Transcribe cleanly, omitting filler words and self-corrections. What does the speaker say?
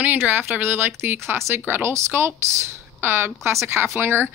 Draft, I really like the classic Gretel sculpt, classic Haflinger.